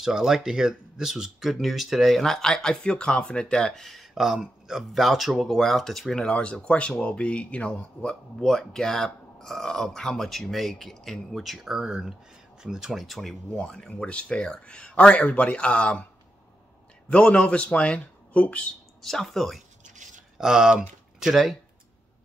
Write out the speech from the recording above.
So I like to hear this was good news today. And I feel confident that a voucher will go out to $300. The question will be, you know, what gap of how much you make and what you earn from the 2021 and what is fair. All right, everybody. Villanova's playing hoops, South Philly today.